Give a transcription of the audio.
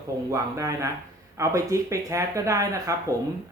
ทงวังได้นะ เอาไป jig ไป cast ก็ได้นะครับผม